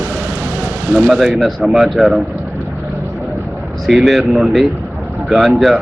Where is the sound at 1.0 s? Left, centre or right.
Centre.